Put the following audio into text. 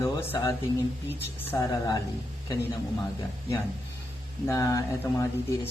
Sa ating Impeach Sara Rally kaninang umaga. Yan. Na etong mga DDS.